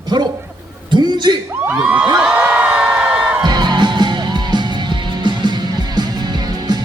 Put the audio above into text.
바로 둥지 들려드릴게요.